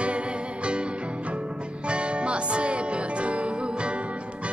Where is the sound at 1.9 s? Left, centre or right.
Right.